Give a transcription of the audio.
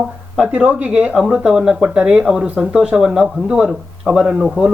ಅತಿರೋಗಿಗೆ ಅಮೃತವನ್ನು ಕೊಟ್ಟರೆ ಅವರು ಸಂತೋಷವನ್ನು ಹೊಂದುವರು. ಅವರನ್ನು ಹೋಲುವ.